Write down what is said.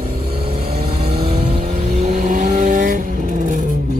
(no speech)